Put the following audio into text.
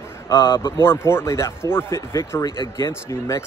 But more importantly, that forfeit victory against New Mexico.